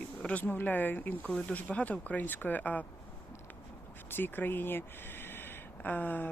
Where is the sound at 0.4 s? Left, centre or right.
Left.